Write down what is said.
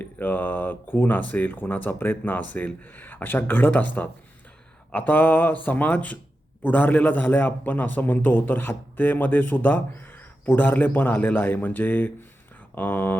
खून असेल, खुनाचा प्रयत्न असेल, अशा घडत असतात. आता समाज पुढारलेला झाला आहे आपण असं म्हणतो, तर हत्येमध्ये सुद्धा पुढारलेपण आलेलं आहे. म्हणजे.